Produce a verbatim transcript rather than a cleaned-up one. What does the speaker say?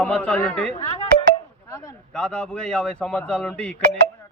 సంవత్సరాల నుండి, దాదాపుగా యాభై సంవత్సరాల నుండి ఇక్కడనే.